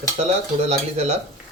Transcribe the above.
तर चला थोडं लागली त्याला.